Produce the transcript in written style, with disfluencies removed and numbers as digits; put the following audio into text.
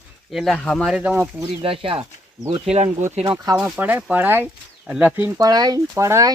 એટલે અમારે તો પૂરી દશા ગોથીલા ને ગોથીલો ખાવા પડે, પડાય લફીને પડાય પડાય.